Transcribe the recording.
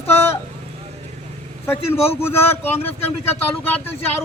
सचिन भाऊ गुजर, काँग्रेस कमिटीच्या तालुका अध्यक्ष.